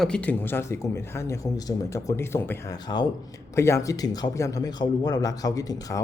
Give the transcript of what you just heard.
ความคิดถึงของชาวราศีกุมภ์ท่านเนี่ยคงจะเหมือนกับคนที่ส่งไปหาเขา พยายามคิดถึงเขาพยายามทำให้เขารู้ว่าเรารักเขาคิดถึงเขา